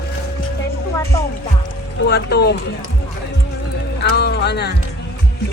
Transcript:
เป็นถั่วต้มจ้ะ ถั่วต้ม เอาอันนั้น